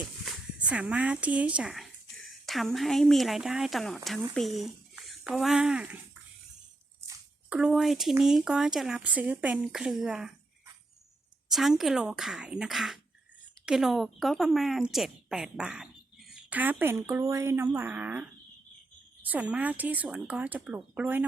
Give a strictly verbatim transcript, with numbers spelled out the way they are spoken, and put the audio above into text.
สามารถที่จะ ทำให้มีรายได้ตลอดทั้งปี เพราะว่า กล้วยที่นี้ก็จะรับซื้อเป็นเครือ ชั่งกิโลขายนะคะ กิโลก็ประมาณ เจ็ดแปด บาท ถ้าเป็นกล้วยน้ำว้า ส่วนมากที่สวนก็จะปลูกกล้วยน้ำ